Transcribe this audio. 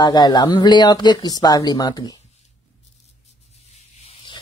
Bagay la. M vle antre, Chris pa vle m antre.